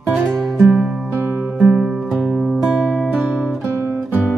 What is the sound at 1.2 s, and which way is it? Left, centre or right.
Music, right.